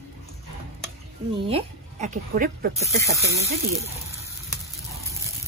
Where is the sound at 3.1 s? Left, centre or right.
Centre.